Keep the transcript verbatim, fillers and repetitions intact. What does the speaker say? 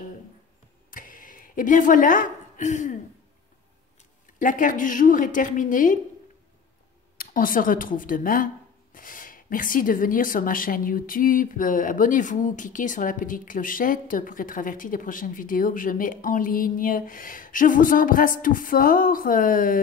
Et bien voilà, la carte du jour est terminée. On se retrouve demain. Merci de venir sur ma chaîne YouTube. Euh, abonnez-vous, cliquez sur la petite clochette pour être averti des prochaines vidéos que je mets en ligne. Je vous embrasse tout fort. Euh,